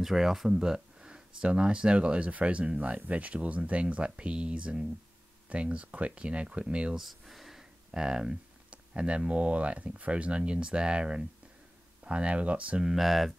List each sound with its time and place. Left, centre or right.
0.0 s speech: centre; by 7.0 s right
7.0 s a sound: centre
7.9 s speech: centre
8.6 s a sound: right
9.3 s speech: right
12.8 s speech: centre